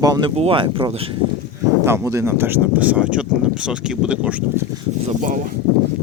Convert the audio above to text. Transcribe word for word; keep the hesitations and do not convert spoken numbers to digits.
Забав не буває, правда ж? Там один нам теж написав, а що ти написав, скільки буде коштувати забава.